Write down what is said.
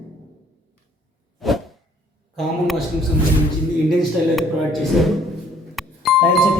Common washroom సంబంధించింది Indian style అయితే provide చేశారు. టైల్స్ అయితే.